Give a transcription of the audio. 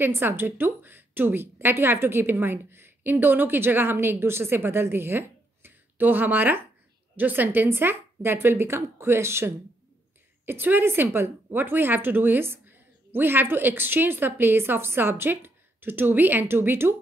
And subject to to be, that you have to keep in mind. इन दोनों की जगह हमने एक दूसरे से बदल दी है, तो हमारा जो सेंटेंस है that will become question. It's very simple. What we have to do is we have to exchange the place of subject to to be and to be to.